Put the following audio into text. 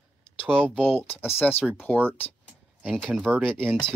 12 volt accessory port and convert it into